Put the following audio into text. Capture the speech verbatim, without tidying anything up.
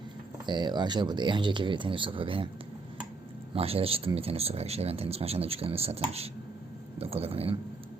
Ee, arkadaşlar burada önceki bir tenis topu benim. Maçlara çıktım bir tenis topu arkadaşlar. Ben tenis maçlarına çıkıyorum ve satranç. Okulda kullanıyorum.